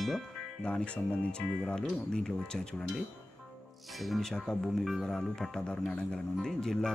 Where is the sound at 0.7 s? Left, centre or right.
Left.